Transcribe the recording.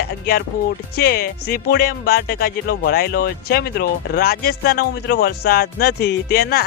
11 ફૂટ છે. સીપુ ડેમ 12% જેટલો ભરાયેલો છે મિત્રો. રાજસ્થાનમાં મિત્રો વરસાદ નથી. તેના.